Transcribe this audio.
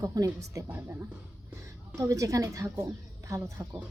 কখনোই বুঝতে পারবে না। তবে যেখানে থাকো ভালো থাকো।